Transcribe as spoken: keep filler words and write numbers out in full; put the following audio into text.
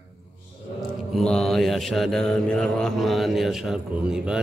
Allah ya syada minar rahman ya syakum.